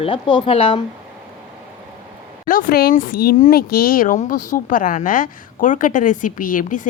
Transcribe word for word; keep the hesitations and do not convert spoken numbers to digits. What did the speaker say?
போகலாம். Hello friends, இன்றைக்கி ரொம்ப சூப்பரான கொழுக்கட்டை ரெசிபி எப்படி.